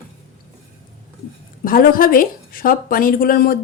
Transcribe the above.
ভালোভাবে সব পনিরগুলোর মধ্যে।